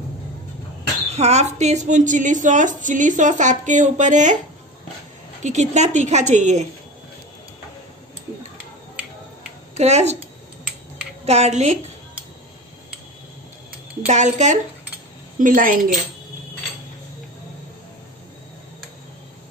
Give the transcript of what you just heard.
Half teaspoon chilli sauce. Chilli sauce आपके ऊपर है कि कितना तीखा चाहिए। क्रश्ड गार्लिक डालकर मिलाएंगे।